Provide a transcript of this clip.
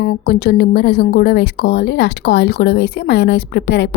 కొంచెం నిమ్మరసం కూడా వేసుకోవాలి. లాస్ట్కి ఆయిల్ కూడా వేసి మయోనైస్ ప్రిపేర్ అయిపోతుంది.